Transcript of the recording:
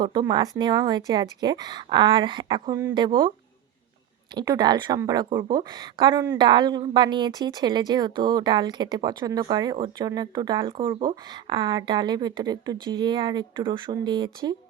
ছোটো মাছ নেওয়া হয়েছে আজকে। আর এখন দেব একটু ডাল সম্বরা করব, কারণ ডাল বানিয়েছি, ছেলে যেহেতু ডাল খেতে পছন্দ করে ওর জন্য একটু ডাল করব। আর ডালের ভেতরে একটু জিরে আর একটু রসুন দিয়েছি।